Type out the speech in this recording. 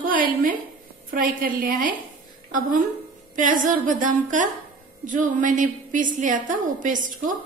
को ऑयल में फ्राई कर लिया है। अब हम प्याज और बादाम का जो मैंने पीस लिया था वो पेस्ट को।